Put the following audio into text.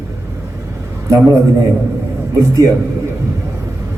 നമ്മളതിനെ വൃത്തിയാക്കുക.